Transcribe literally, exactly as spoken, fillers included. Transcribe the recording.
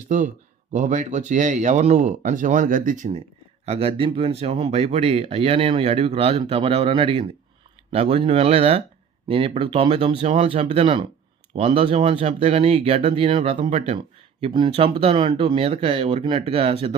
గుహ బయటకు వచ్చి, ఏ ఎవరు నువ్వు అని సింహాన్ని గద్దించింది. ఆ గద్దింపు విని సింహం భయపడి, అయ్యా నేను ఈ అడవికి రాజును, తమరెవరని అడిగింది. నా గురించి నువ్వు వినలేదా? నేను ఇప్పటికి తొంభై తొమ్మిది సింహాలు చంపితున్నాను. వందో సింహాన్ని చంపితే కానీ ఈ గడ్డం తీయనని వ్రతం పట్టాను. ఇప్పుడు నేను చంపుతాను అంటూ మీదకి ఉరికినట్టుగా సిద్ధం.